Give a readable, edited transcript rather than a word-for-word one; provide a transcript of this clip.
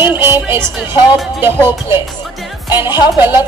Main aim is to help the hopeless and help a lot.